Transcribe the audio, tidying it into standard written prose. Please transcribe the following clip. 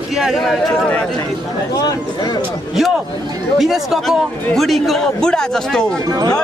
यो विदेश गएको बुढीको बुढा जस्तो।